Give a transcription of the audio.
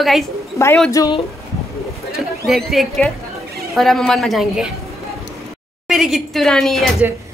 Guys bye ओजो, देख देख के और हम अमर में जाएंगे। मेरी गित्तू रानी आज।